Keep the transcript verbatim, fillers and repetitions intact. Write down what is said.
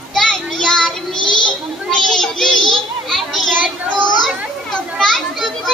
The Indian Army, Navy and Air Force comprise the.